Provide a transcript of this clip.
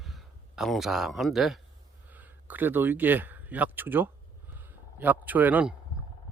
앙상한데 그래도 이게 약초죠. 약초에는.